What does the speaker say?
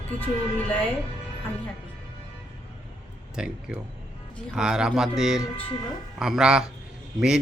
কিছু মিলায়ে আমি happy. Thank you. আর ছিল আমরা মেন।